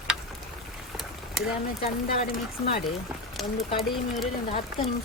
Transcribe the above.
ಇದನ್ನು ಚಂದ ಮಿಕ್ಸ್ ಮಾಡಿ ಒಂದು ಕಡಿಮೆ ಉರಿಯಲ್ಲಿ ಒಂದು 10 ನಿಮಿಷ.